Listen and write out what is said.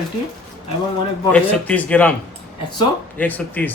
এবং অনেক বড়। 130 গ্রাম। 100 130।